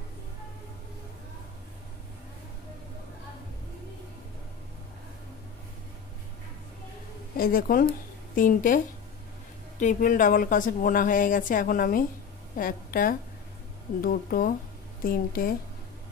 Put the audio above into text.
এই দেখুন, তিনটে triple double crochet বোনা হয়ে গেছে। এখন আমি একটা, দুটো, তিনটে।